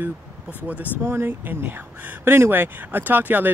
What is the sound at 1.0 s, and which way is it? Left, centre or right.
Speech, right.